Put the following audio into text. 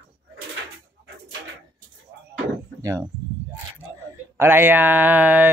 Ở đây.